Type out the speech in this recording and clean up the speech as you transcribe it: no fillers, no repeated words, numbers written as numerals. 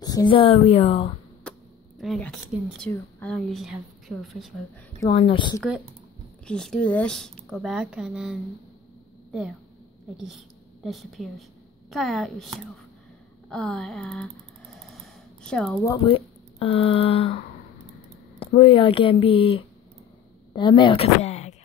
Cereal. I got skins too. I don't usually have pure face, but you want to know a secret? Just do this, go back, and then there. It just disappears. Try it out yourself. So what we are gonna be the American flag.